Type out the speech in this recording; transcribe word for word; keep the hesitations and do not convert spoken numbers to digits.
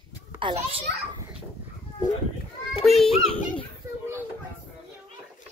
I love swimming. Whee!